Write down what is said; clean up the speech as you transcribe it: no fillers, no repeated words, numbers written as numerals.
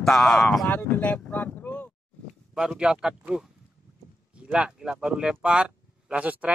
Baru dilempar bro, baru diangkat bro. Gila, gila, baru lempar langsung strike.